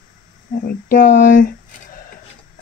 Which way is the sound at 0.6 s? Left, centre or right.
Left.